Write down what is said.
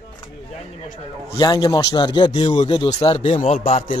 Yangi mashinalar. Yangi mashinalarga, Daewooga, do'stlar, bemalol barter.